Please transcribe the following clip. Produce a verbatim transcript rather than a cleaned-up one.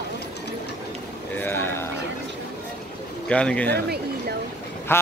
Yeah. Galing ganyan. Pero may ilaw.